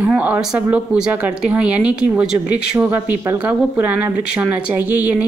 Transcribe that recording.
हों और सब लोग पूजा करते हों, यानी कि वो जो वृक्ष होगा पीपल का वो पुराना वृक्ष होना चाहिए। ये नहीं।